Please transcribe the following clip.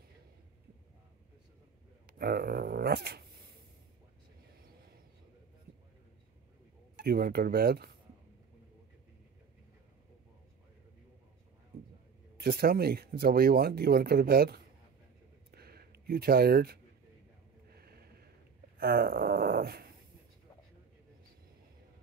Ruff. You want to go to bed? Just tell me. Is that what you want? Do you want to go to bed? You tired?